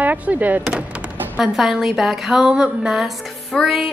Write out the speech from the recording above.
I actually did. I'm finally back home, mask free.